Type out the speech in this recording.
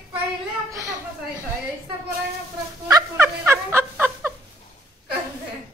पहले आपको करना चाहिए था, ऐसा बोला है पूरा फूल फूल।